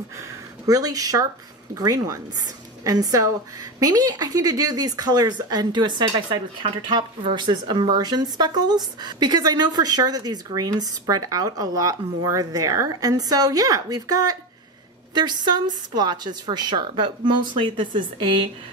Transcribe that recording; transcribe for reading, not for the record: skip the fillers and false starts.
Really sharp green ones. And so maybe I need to do these colors and do a side-by-side with countertop versus immersion speckles, because I know for sure that these greens spread out a lot more there. And so yeah, we've got, there's some splotches for sure, but mostly this is a